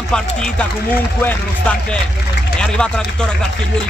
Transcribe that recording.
Partita comunque, nonostante è arrivata la vittoria grazie ai due.